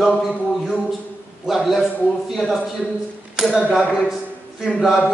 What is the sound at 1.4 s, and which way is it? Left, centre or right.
A man's voice, centre.